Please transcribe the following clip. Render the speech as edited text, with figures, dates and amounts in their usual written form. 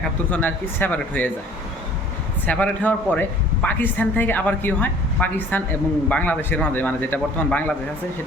71 সনে আর কি সেপারেট হয়ে যায়। সেপারেট হওয়ার পরে পাকিস্তান থেকে আবার কি হয়, পাকিস্তান এবং বাংলাদেশের মাঝে, মানে যেটা বর্তমান বাংলাদেশ আছে সেটা।